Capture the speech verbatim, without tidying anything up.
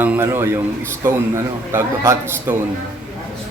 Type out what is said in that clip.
Ang ano, yung stone, ano, tawag doon, hot stone.